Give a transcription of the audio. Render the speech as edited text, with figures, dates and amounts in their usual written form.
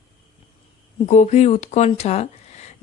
গভীর উৎকণ্ঠা।